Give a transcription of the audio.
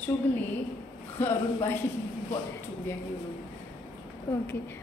चुगली अरुण भाई बहुत चुगलियाँ की उन्होंने। ओके।